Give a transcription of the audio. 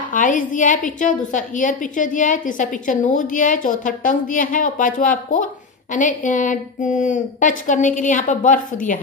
Eyes दिया है picture, दूसरा ईयर पिक्चर दिया है, तीसरा पिक्चर नोज दिया है, चौथा टंग दिया है और पांचवा आपको यानी टच करने के लिए यहाँ पर बर्फ दिया है।